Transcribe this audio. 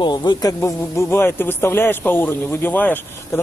Вы как бы бывает, ты выставляешь по уровню, выбиваешь, когда